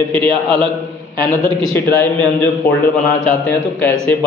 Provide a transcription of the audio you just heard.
फिर या अलग अनदर किसी ड्राइव में हम जो फोल्डर बनाना चाहते हैं तो कैसे।